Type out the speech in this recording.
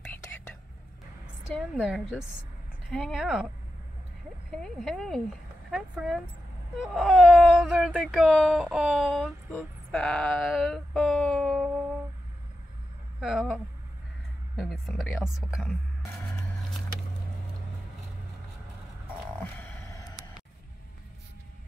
Painted. Stand there, just hang out. Hey, hey, hey. Hi, friends. Oh, there they go. Oh, so sad. Oh. Oh. Maybe somebody else will come. Oh.